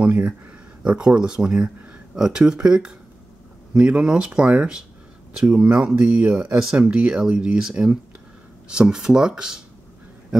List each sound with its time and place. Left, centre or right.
0.0 s speech: right